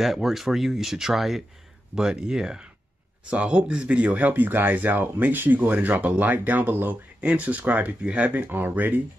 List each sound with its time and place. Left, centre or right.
0.0 s speech: centre; by 7.0 s right
7.2 s speech: right
8.4 s speech: right